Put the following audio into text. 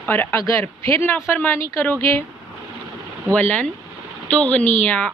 और अगर फिर नाफरमानी करोगे, वलन तुग़निया।